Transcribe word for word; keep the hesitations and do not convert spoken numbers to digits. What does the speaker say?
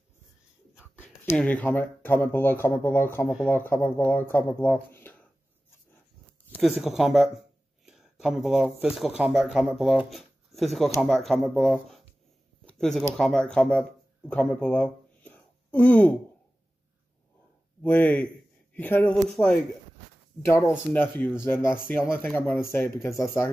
Energy, comment, comment below, comment below, comment below, comment below, comment below. Physical combat, comment below. Physical combat, comment below. Physical combat, comment below. Physical combat, combat, comment below. Ooh. Wait. He kind of looks like Donald's nephews, and that's the only thing I'm going to say because that's actually